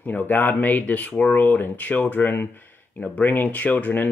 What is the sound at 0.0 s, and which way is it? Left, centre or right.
Speech, left.